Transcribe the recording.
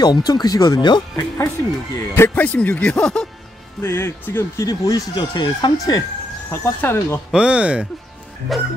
엄청 크시거든요? 186이에요. 186이요? 근데 얘 지금 길이 보이시죠? 제 상체 다 꽉 차는 거. 네.